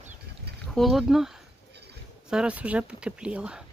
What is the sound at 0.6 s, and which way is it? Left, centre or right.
Speech, centre.